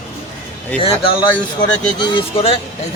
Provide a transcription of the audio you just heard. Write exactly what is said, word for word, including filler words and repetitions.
এই ডালডা ইউজ করে, কে কি ইউজ করে।